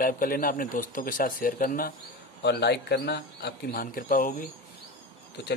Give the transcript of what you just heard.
कर लेना, अपने दोस्तों के साथ शेयर करना और लाइक करना, आपकी महान कृपा होगी। तो चलिए।